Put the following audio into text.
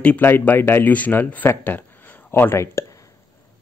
Multiplied by dilutional factor. All right.